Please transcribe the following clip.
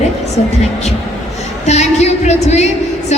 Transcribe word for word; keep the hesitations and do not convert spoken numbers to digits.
So thank you. Thank you, Prithvi.